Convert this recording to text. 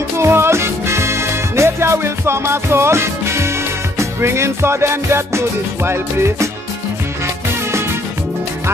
To halt, nature will somersault, bringing sudden death to this wild place.